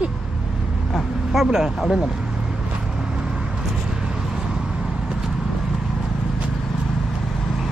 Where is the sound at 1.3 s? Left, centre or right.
Centre.